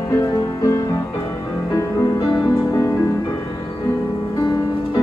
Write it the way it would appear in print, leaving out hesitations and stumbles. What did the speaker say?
(no speech)